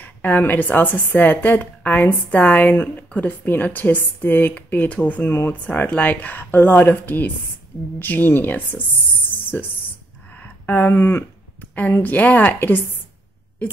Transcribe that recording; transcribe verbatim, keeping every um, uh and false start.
Um, it is also said that Einstein could have been autistic, Beethoven, Mozart, like a lot of these geniuses. Um, and yeah, it is.